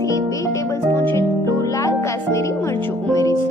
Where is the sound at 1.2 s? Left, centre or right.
Left.